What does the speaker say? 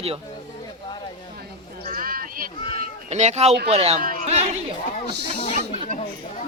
દ્યો. અને ખાવ ઉપર આમ.